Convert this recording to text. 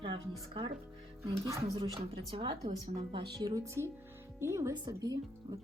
Справжній скарб, нею дійсно зручно працювати, ось вона в вашій руці, і ви собі.